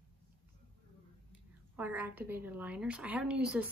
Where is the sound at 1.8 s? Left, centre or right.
Centre.